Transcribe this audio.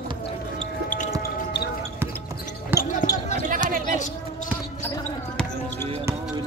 Yung si ano,